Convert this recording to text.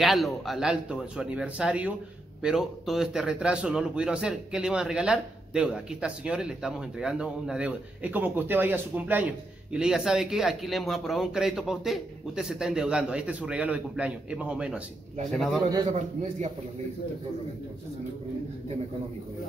Regalo al Alto en su aniversario, pero todo este retraso no lo pudieron hacer. ¿Qué le iban a regalar? Deuda. Aquí está, señores, le estamos entregando una deuda. Es como que usted vaya a su cumpleaños y le diga, ¿sabe qué? Aquí le hemos aprobado un crédito para usted, usted se está endeudando, ahí está su regalo de cumpleaños. Es más o menos así. La negativa no es ya por la ley de prórroga entonces, sino por un tema económico.